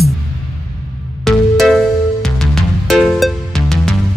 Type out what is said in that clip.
(no speech)